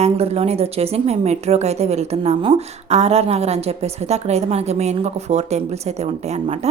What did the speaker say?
బెంగళూరులోనే ఇది వచ్చేసి మేము మెట్రోకి అయితే వెళ్తున్నాము. ఆర్ఆర్ నగర్ అని చెప్పేసి అయితే అక్కడైతే మనకి మెయిన్గా ఒక 4 టెంపుల్స్ అయితే ఉంటాయి అన్నమాట.